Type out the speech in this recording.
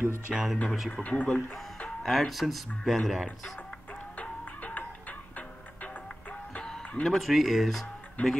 Channel membership for Google AdSense banner ads. Number 3 is making